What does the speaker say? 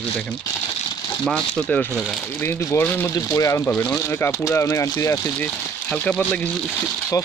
দেখেন মাত্র 1300 টাকা। এটা কিন্তু গরমের মধ্যে পরে আরাম পাবেন। অনেক আপুরা, অনেক আন্টিরা আছে যে হালকা পাতলা কিছু সফট।